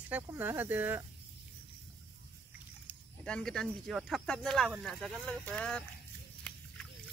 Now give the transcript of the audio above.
Subscribe खालामना होदो। गोदान गोदान video थाब थाबनो लाबोनो नाजागोन लोगोफोर।